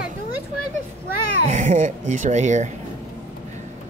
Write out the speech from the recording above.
Which one is Fred? He's right here.